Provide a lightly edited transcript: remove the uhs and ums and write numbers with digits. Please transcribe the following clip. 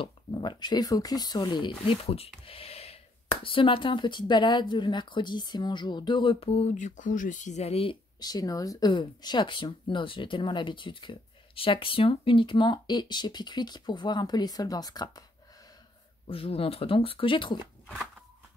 Donc bon, voilà, je fais focus sur les produits. Ce matin, petite balade, le mercredi, c'est mon jour de repos. Du coup, je suis allée chez Noz, chez Action. Noz, j'ai tellement l'habitude que... Chez Action uniquement et chez Pickwick pour voir un peu les soldes en scrap. Je vous montre donc ce que j'ai trouvé.